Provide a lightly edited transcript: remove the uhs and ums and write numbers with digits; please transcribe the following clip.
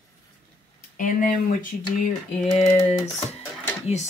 And then what you do is you